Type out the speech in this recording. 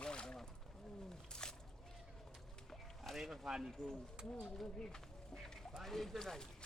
আরে এবার পানি খুব। পানি নাই।